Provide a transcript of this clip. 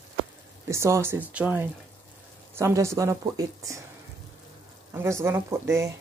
The sauce is drying. So I'm just gonna put the